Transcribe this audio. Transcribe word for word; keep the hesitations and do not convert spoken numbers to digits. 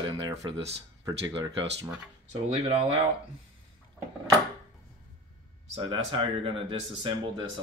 In there for this particular customer. So we'll leave it all out. So that's how you're gonna disassemble this.